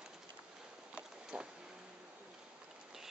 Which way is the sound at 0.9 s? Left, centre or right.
Right.